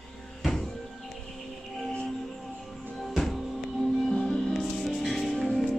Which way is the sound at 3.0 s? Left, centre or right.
Centre.